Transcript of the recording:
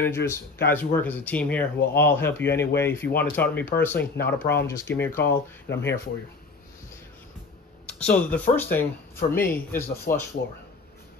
Managers, guys who work as a team here, will all help you anyway. If you want to talk to me personally, not a problem. Just give me a call and I'm here for you. So the first thing for me is the flush floor.